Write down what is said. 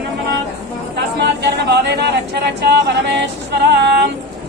తస్మాత్ కర్ణ భావేన రక్ష రక్ష పరమేశ్వర.